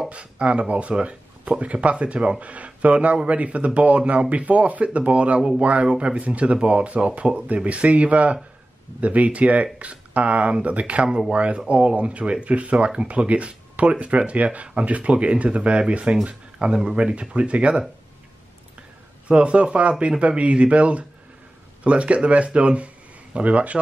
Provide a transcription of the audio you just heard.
And I've also put the capacitor on. So now we're ready for the board. Now before I fit the board, I will wire up everything to the board. So I'll put the receiver, the VTX and the camera wires all onto it, just so I can plug it, put it straight here and just plug it into the various things, and then we're ready to put it together. So far it's been a very easy build. So let's get the rest done. I'll be back shortly.